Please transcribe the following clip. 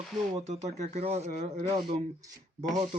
Шпакльовувати, так як рядом багато.